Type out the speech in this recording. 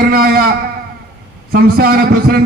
സംസ്ഥാന പ്രസിഡന്റ്.